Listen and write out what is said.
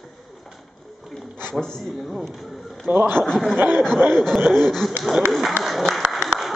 Василий, ну. Ладно.